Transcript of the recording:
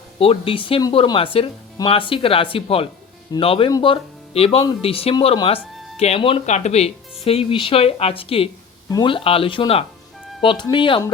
ও December মাসের মাসিক রাশিফল। নভেম্বর এবং ডিসেম্বর মাস কেমন কাটবে সেই বিষয়ে আজকে মূল আলোচনা। প্রথমেই আমরা